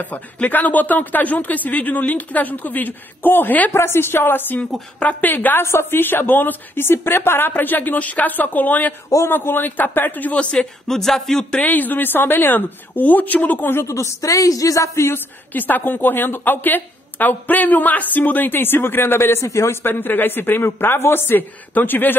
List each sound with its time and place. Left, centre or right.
0.0 s speech: left
3.7 s a woman's voice: left
5.6 s speech: left
10.9 s speech: centre
11.6 s speech: left
13.8 s speech: left
15.1 s a woman's voice: left
19.8 s a woman's voice: left